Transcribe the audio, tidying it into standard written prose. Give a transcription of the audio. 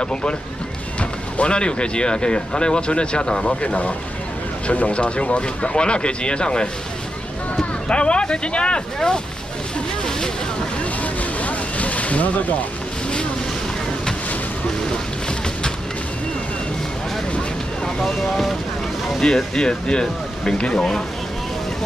分分。我那你有摕钱啊？摕啊！按呢我剩咧车担无要紧啦哦，剩两三箱无要紧。我那摕钱的送的。来，我摕钱啊！你要这个。你的面巾用啊。